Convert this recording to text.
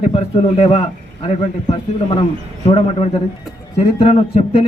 పరిస్థితులు ఉండేవా అనేటువంటి పరిస్థితులు మనం చూడమటువంటి చరిత్రను చెప్తేనే.